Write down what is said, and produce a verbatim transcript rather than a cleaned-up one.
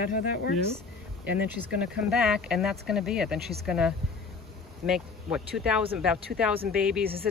That how that works? Yeah. And then she's gonna come back, and that's gonna be it. Then she's gonna make, what, two thousand, about two thousand babies. Is it?